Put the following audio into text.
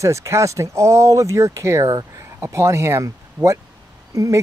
Says, casting all of your care upon him. What makes